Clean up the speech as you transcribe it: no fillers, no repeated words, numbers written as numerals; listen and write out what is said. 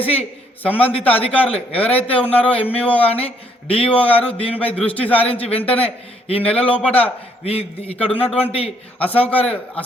సంబంధిత అధికారులు ఎవరైతే ఉన్నారో ఎంఈఓ కానీ డిఈఓ గారు దీనిపై దృష్టి సారించి వెంటనే ఈ నెల లోపల ఇక్కడ ఉన్నటువంటి